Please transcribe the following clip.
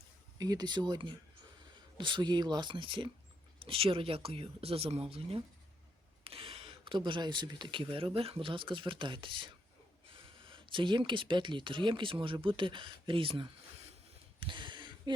Їде сьогодні до своєї власниці. Щиро дякую за замовлення. Хто бажає собі такі вироби, будь ласка, звертайтеся. Це ємкість 5 літрів. Ємкість може бути різна.